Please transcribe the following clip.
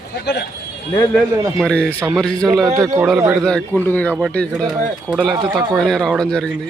మరి సమ్మర్ సీజన్లో అయితే కోడల బెడద ఎక్కువ ఉంటుంది కాబట్టి ఇక్కడ కోడలు అయితే తక్కువనే రావడం జరిగింది.